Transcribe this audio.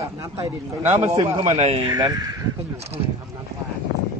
น้ำใต้ดิน น้ำมันซึมเข้ามาในนั้น ก็อยู่ข้างในครับน้ำใต้